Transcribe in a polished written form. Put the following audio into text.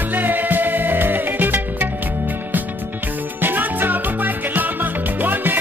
Lee. Ịnọta ọbụkwa ekele ọma onye.